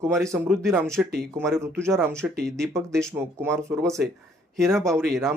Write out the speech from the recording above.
Kumari Samruddhi रामशेट्टी, Kumari Rutuja रामशेट्टी, Deepak Deshmukh, Kumar Suravase, Hira Bawri, Ram.